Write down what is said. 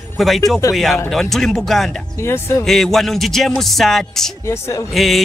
Kwe bayita okweyambula. Wano tuli mu Buganda. Wano njigyemu saati.